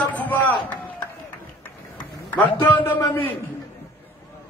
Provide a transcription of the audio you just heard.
Vuva. Matondo mamingi.